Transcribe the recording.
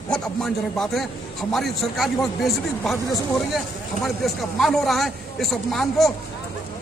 बहुत अपमानजनक बात है। हमारी सरकार की बहुत बेइज्जती बाहर विदेशों में हो रही है, हमारे देश का अपमान हो रहा है। इस अपमान को।